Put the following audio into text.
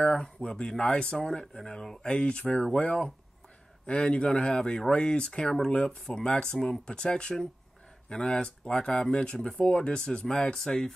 Will be nice on it and it'll age very well. And you're going to have a raised camera lip for maximum protection. And as like I mentioned before, this is MagSafe.